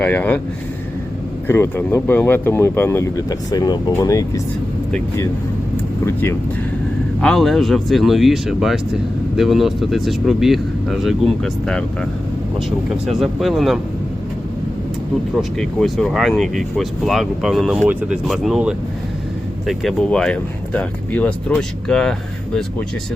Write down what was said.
Ага. Круто. Ну, BMW тому і, певно, люблять так сильно, бо вони якісь такі круті. Але вже в цих новіших, бачите, 90 тисяч пробіг, а вже гумка стерта. Машинка вся запилена. Тут трошки якогось органіки, якогось плагу, певно, на мойці десь мазнули. Таке буває. Так, біла строчка, блискуче.